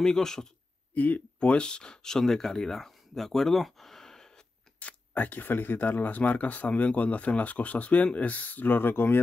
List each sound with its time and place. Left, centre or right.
0.0 s a man's voice: centre
0.9 s speech: left; by 4.3 s centre
4.7 s speech: left